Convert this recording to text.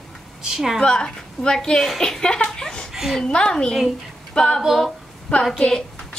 Challenge. Bucket. The Mummy Bubble Bucket.